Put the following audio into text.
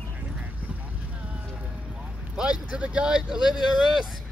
Peyton to the gate, Olivia S.